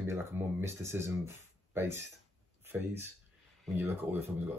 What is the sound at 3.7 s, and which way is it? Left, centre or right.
Speech, right.